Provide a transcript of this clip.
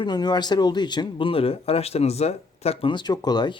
Universal olduğu için bunları araçlarınıza takmanız çok kolay.